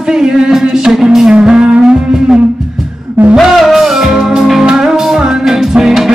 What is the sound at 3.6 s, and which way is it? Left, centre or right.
Music, centre.